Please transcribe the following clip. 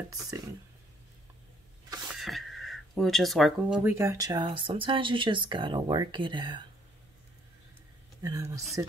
Let's see. We'll just work with what we got, y'all. Sometimes you just gotta work it out. And I'm gonna sit.